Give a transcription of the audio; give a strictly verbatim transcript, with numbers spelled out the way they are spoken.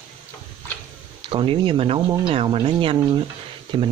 Còn nếu như mà nấu món nào mà nó nhanh thì mình.